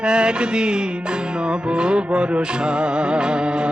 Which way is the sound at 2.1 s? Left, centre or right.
Right.